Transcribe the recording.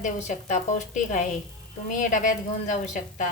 देऊ शकता, पौष्टिक आहे. तुम्ही हे डब्यात घेऊन जाऊ शकता.